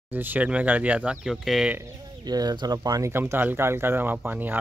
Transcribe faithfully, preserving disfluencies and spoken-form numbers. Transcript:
Shade में कर दिया था क्योंकि ये थोड़ा पानी कम था, हल्का हल्का था वहाँ पानी आ।